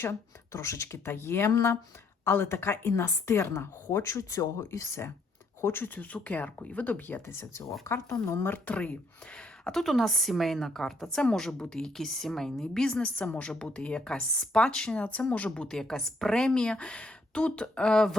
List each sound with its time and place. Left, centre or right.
0.0 s a woman's voice: left
1.5 s speech: left
2.2 s a woman's voice: left
3.9 s speech: left
5.5 s speech: left
7.3 s speech: left
8.4 s speech: left
8.7 s speech: left
9.7 s a woman's voice: centre
13.2 s a woman's voice: left; by 18.2 s centre